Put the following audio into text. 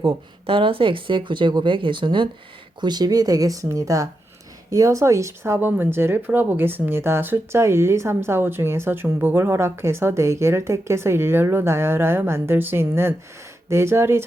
따라서 x의 9제곱의 계수는 90이 되겠습니다. 이어서 24번 문제를 풀어보겠습니다. 숫자 1, 2, 3, 4, 5 중에서 중복을 허락해서 4개를 택해서 일렬로 나열하여 만들 수 있는 4자리.